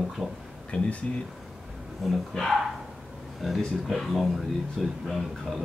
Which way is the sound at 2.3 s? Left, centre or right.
Centre.